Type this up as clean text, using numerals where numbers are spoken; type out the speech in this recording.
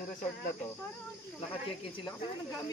Resort na to, naka-check-in sila kasi walang gamit.